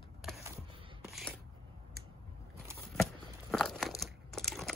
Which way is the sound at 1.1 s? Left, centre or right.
Centre.